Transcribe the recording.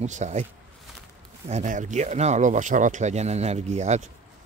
Muszáj. Energia. Na, a lovas alatt legyen energiád.